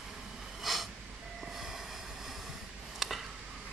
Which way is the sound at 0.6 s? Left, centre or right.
Centre.